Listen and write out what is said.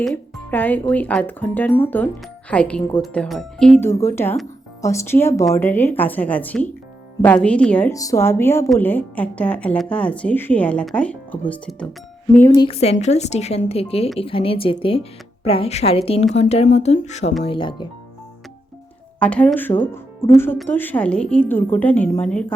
প্রায় ওই আধ ঘন্টার মতন হাইকিং করতে হয়। এই দুর্গটা অস্ট্রিয়া বর্ডারের কাছাকাছি বাভেরিয়ার সোয়াবিয়া বলে একটা এলাকা আছে, সেই এলাকায় অবস্থিত। Munich central station থেকে এখানে যেতে প্রায় 3.5 ঘন্টার মতন সময় লাগে। 1869 সালে এই দুর্গটা নির্মাণের।